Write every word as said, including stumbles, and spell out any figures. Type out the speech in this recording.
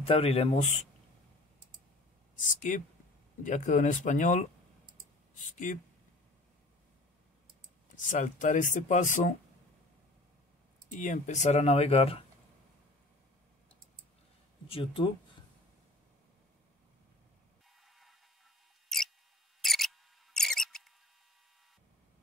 Abriremos Skip, ya quedó en español. Skip, saltar este paso y empezar a navegar YouTube.